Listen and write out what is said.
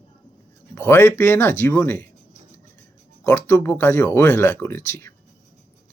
ভয় পেয়ে না জীবনে কর্তব্য কাজে অবহেলা করেছি।